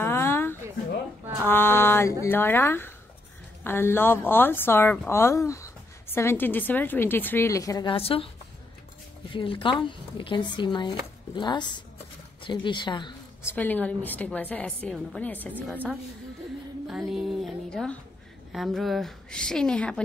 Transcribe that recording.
Laura, love all, serve all, 17 December 23 लेखेर गएको छु। If you will come, you can see my glass. Tribisha, spelling अलिक mistake भएछ, SA हुनु पनि एसएच भएछ। अनि यहाँनिर हाम्रो स्नेहा पनि।